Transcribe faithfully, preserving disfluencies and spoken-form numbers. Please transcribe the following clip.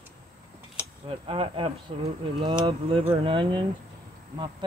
But I absolutely love liver and onions. My